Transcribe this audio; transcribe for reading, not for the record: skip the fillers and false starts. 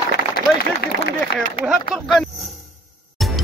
الله يجازيكم بخير. وهاد الطرقان.